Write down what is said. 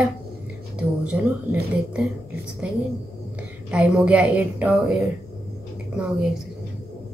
तो चलो देखते हैं, let's begin. Time हो गया 8, कितना हो गया, एक सेकंड।